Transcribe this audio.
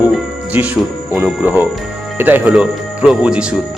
যিশুর অনুগ্রহ। এটাই হলো প্রভু যিশুর।